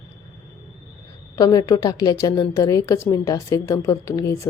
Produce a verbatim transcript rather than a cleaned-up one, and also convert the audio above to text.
Tomato टाकल्याच्या नंतर एकच मिनटं असं एकदम परतून घ्यायचं.